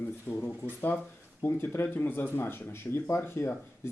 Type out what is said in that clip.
Року устав в пункті 3 зазначено, що єпархія.